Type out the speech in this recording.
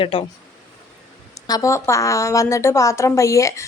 കേട്ടോ. അപ്പോൾ വന്നിട്ട് പാത്രം പയ്യെ.